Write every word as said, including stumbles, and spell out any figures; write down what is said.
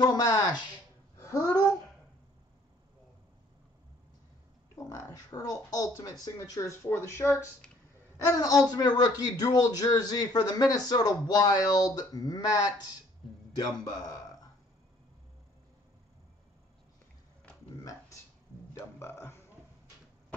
Tomas Hertl. Tomas Hertl, ultimate signatures for the Sharks. And an ultimate rookie dual jersey for the Minnesota Wild, Matt Dumba. Matt Dumba.